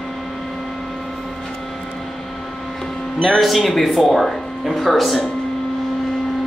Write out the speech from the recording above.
Never seen it before in person.